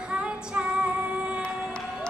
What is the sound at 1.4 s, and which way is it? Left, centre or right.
Crowd, centre.